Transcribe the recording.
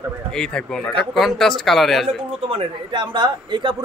এই থাকবে ওড়নাটা, কন্ট্রাস্ট কালারে আসবে, উন্নত মানের। এটা আমরা এই কাপড়।